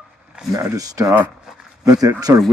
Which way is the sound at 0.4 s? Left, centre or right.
Centre.